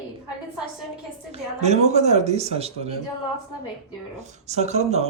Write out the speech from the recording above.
Halil saçlarını kestir diyenler Benim o kadar değil saçlarım. videonun altına bekliyorum. Sakalım da var.